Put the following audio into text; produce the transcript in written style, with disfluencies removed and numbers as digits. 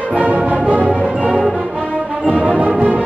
(no speech)